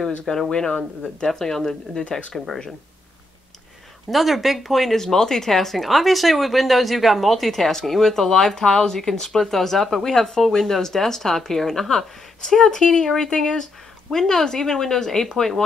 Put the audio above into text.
is going to win on definitely on the text conversion. Another big point is multitasking. Obviously with Windows you've got multitasking. Even with the LiveTiles you can split those up, but we have full Windows desktop here. And see how teeny everything is? Windows, even Windows 8.1